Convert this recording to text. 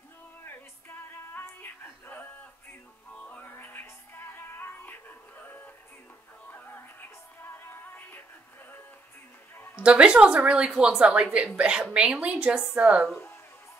The visuals are really cool and stuff. Like, mainly just the